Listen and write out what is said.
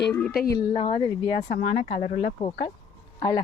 என்கிட்ட இல்லாத வித்தியாசமான கலருள்ள பூக்கள்.